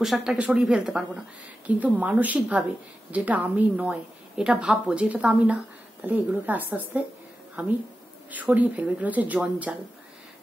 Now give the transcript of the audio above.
পোশাকটাকে সরিয়ে ফেলতে পারবো না, কিন্তু মানসিকভাবে যেটা আমি নয় এটা ভাববো যে এটা তো আমি না, তাহলে এগুলোকে আস্তে আস্তে আমি সরিয়ে ফেলবো। এগুলো হচ্ছে জঞ্জাল।